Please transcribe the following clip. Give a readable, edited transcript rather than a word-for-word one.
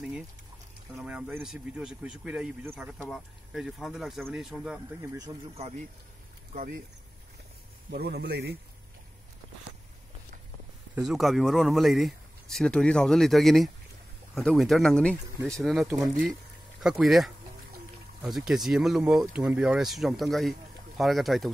ꯅꯤꯡꯉꯤ। ꯑꯗꯨꯅ ꯃꯌꯥꯝꯗ ꯑꯩꯅ ꯁꯤ ꯚꯤꯗꯤꯑꯣꯁꯦ ꯀꯨꯏꯁꯨ ꯀꯨꯏꯔꯦ ꯑꯩꯒꯤ ꯚꯤꯗꯤꯑꯣ ꯊꯥꯒꯠꯇꯕ। ꯑꯩꯁꯦ ꯐꯥꯔꯝꯗ ꯂꯥꯛꯆꯕꯅꯤ। ꯁꯣꯝꯗ ꯑꯝꯇꯪ ꯌꯦꯡꯕꯤꯌꯨ। ꯁꯣꯝꯁꯨ ꯎꯀꯥꯕꯤ ꯃꯔꯣꯟ ꯑꯃ ꯂꯩꯔꯤ। ꯁꯤꯗꯁꯨ ꯎꯀꯥꯕꯤ ꯃꯔꯣꯟ ꯑꯃ ꯂꯩꯔꯤ। ꯁꯤꯅ 20,000 ꯂꯤꯇꯔꯒꯤꯅꯤ। ꯍꯟꯗꯛ ꯋꯤꯟꯇꯔ ꯅꯪꯒꯅꯤ। ꯑꯗꯩ ꯁꯤꯗꯅ ꯇꯨꯡꯍꯟꯕꯤ ꯈꯔ ꯀꯨꯏꯔꯦ। ꯍꯧꯖꯤꯛ ꯀꯦꯖꯤ ꯑꯃ ꯂꯨꯝꯕ ꯇꯨꯡꯍꯟꯕꯤ ꯌꯥꯎꯔꯦ। ꯁꯤꯁꯨ ꯑꯝꯇꯪꯒ ꯑꯩ ꯐꯥꯔꯒ ꯇ꯭ꯔꯥꯏ ꯇꯧ।